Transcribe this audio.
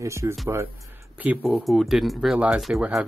Issues, but people who didn't realize they were having